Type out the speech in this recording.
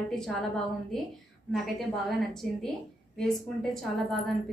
చాలా బాగుంది, నాకైతే బాగా నచ్చింది. వేసుకుంటే చాలా బాగా అనిపిస్తుంది.